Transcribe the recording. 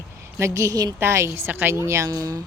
Naghihintay sa kanyang